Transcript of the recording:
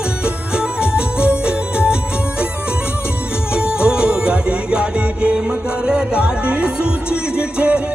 ઓ ગાડી ગાડી કેમ કરે, ગાડી શું ચીજ છે?